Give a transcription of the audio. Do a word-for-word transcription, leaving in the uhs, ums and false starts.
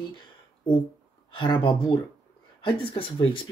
O harababură. Haideți ca să vă explic.